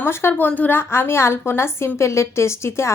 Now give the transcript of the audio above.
নমস্কার বন্ধুরা, আমি আলপনা সিম্পল টেস্টিতে।